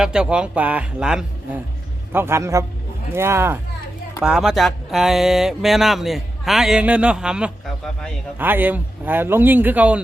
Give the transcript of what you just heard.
ครับเจ้าของป่าหลาน ท้องขันครับเนี่ย ป่ามาจากไอ้แม่น้ำนี่ หาเองเลยเนาะหำเนาะ ครับครับหาเองครับ หาเองลงยิ่งคือเก่า